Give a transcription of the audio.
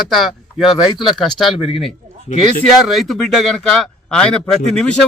ఇలా రైతుల కష్టాలు పెరిగినాయి. కేసీఆర్ రైతు బిడ్డ గనక ఆయన ప్రతి నిమిషం.